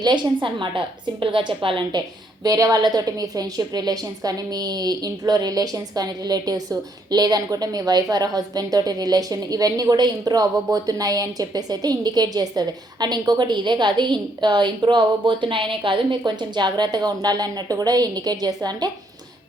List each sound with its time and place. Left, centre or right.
0.0 s a woman's voice: right